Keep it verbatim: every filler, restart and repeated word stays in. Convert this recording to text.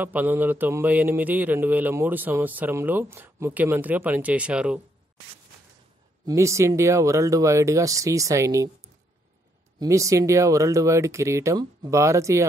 పంతొమ్మిది వందల తొంభై ఎనిమిది రెండు వేల మూడు సంవత్సరంలో ముఖ్యమంత్రిగా పనిచేశారు. Miss India world వైడ్గా Shri Saini. Miss India world wide కిరీటం భారతీయ.